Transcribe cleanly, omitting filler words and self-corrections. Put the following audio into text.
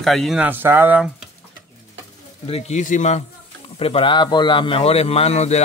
Gallina asada, riquísima, preparada por las mejores manos de la